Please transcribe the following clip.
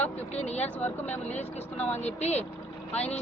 15 years వరకు మేము లీజ్కి ఇస్తున్నాం అని చెప్పి పైన.